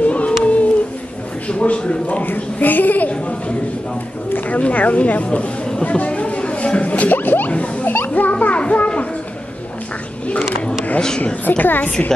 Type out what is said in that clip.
Якщо хочете, вам зручно. Ням-ням-ням. Злата, Злата. Бачиш? Це класно. Чуть-чуть.